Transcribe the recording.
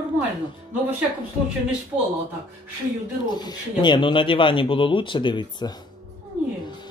Нормально. Ну, во всяком случае, не з пола отак. Шию деру, тут шия. Ні, ну на дивані було лучше дивитися. Ні.